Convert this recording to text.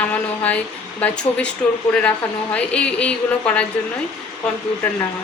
নামানো হয় বা ছবি স্টোর করে রাখানো হয়, এইগুলো করার জন্যই কম্পিউটার নেওয়া।